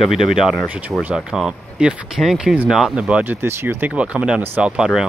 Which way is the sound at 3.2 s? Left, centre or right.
Right.